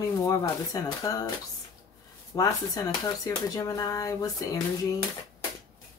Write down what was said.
Me more about the Ten of Cups. Why is the Ten of Cups here for Gemini? What's the energy?